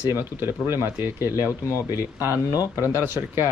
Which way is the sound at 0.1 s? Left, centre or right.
Right.